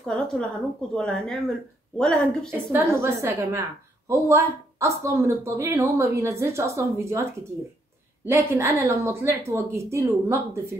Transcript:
قناته لا هننقد ولا هنعمل ولا هنجيب سيرته. استنوا بس يا جماعة، هو أصلا من الطبيعي ان هو ما بينزلش أصلا فيديوهات كتير، لكن أنا لما طلعت وجهت له نقد في.